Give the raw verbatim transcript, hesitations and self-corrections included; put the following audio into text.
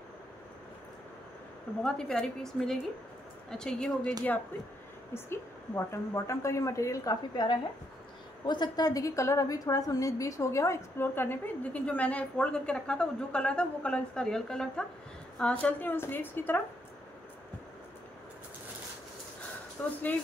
तो बहुत ही प्यारी पीस मिलेगी। अच्छा, ये हो गई जी आपको इसकी बॉटम। बॉटम का ये मटेरियल काफ़ी प्यारा है। हो सकता है देखिए कलर अभी थोड़ा सा उन्नीस बीस हो गया हो एक्सप्लोर करने पे, लेकिन जो मैंने फोल्ड करके रखा था वो जो कलर था वो कलर इसका रियल कलर था। आ, चलती हूँ स्लीव्स की तरफ। तो स्लीव।